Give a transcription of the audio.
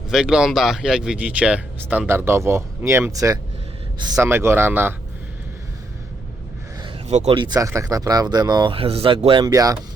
Wygląda, jak widzicie, standardowo Niemcy z samego rana w okolicach tak naprawdę no, Zagłębia.